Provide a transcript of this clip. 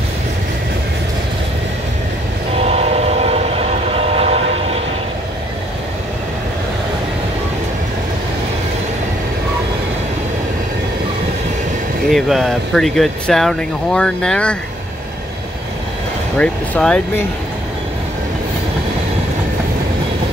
Gave a pretty good sounding horn there, right beside me.